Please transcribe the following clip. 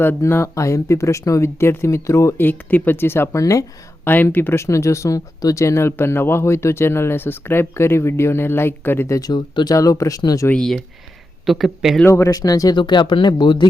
આજના આઈએમપી પ્રશ્નો, વિદ્યાર્થી મિત્રો, 1થી 25 આપણને આઈએમપી પ્રશ્નો જોશું. તો ચેનલ પર નવા હોય તો ચેનલને સબસ્ક્રાઈબ કરી વિડીયોને લાઇક કરી દેજો. તો ચાલો પ્રશ્નો જોઈએ. તો કે પહેલો પ્રશ્ન છે, તો કે આપણને બૌદ્ધિક.